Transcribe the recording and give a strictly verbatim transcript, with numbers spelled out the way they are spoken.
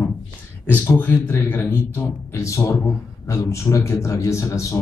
Escoge entre el granito, el sorbo, la dulzura que atraviesa la sombra.